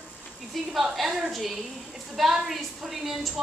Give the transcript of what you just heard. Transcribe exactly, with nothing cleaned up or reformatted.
You think about energy, if the battery is putting in twelve